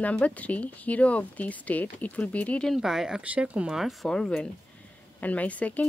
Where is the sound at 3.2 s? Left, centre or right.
Centre.